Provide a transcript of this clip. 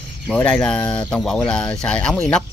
Mà ở đây là toàn bộ là xài ống inox.